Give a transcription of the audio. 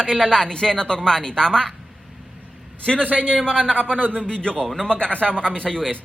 Kilala ni Senator Manny, tama? Sino sa inyo yung mga nakapanood ng video ko nung magkakasama kami sa US?